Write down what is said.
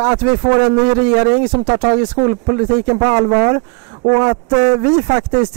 Att vi får en ny regering som tar tag i skolpolitiken på allvar och att vi faktiskt.